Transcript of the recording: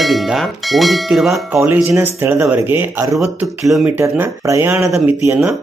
ಓದುತ್ತಿರುವ ಕಾಲೇಜಿನ ಸ್ಥಳದವರೆಗೆ 60 ಕಿಲೋಮೀಟರ್ನ ಪ್ರಯಾಣದ ಮಿತಿಯನ್ನು.